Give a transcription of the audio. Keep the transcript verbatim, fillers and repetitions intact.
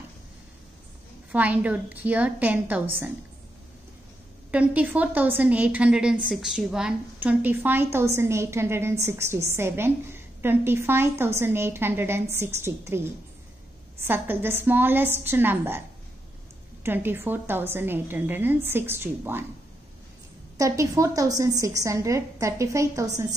Find out here ten thousand. twenty-four thousand eight hundred sixty-one, twenty-five thousand eight hundred sixty-seven, twenty-five thousand eight hundred sixty-three. Circle the smallest number, twenty-four thousand eight hundred sixty-one. thirty-four thousand six hundred, thirty-five thousand.